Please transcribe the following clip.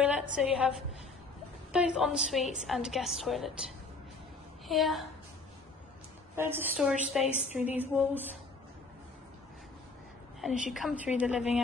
Toilet, so you have both en suites and a guest toilet here. Loads of storage space through these walls. And as you come through the living